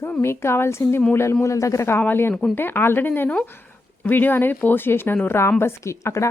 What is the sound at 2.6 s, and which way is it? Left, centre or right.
A woman's voice, left.